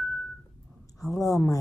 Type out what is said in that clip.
Hello, my